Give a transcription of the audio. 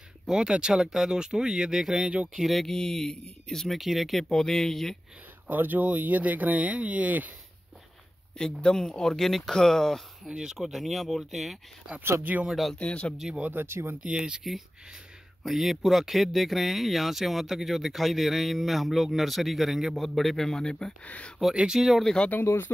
बहुत अच्छा लगता है दोस्तों। ये देख रहे हैं जो खीरे की, इसमें खीरे के पौधे हैं ये, और जो ये देख रहे हैं ये एकदम ऑर्गेनिक, जिसको धनिया बोलते हैं, आप सब्जियों में डालते हैं, सब्जी बहुत अच्छी बनती है इसकी। ये पूरा खेत देख रहे हैं, यहाँ से वहाँ तक जो दिखाई दे रहे हैं, इनमें हम लोग नर्सरी करेंगे बहुत बड़े पैमाने पर। और एक चीज़ और दिखाता हूँ दोस्तों।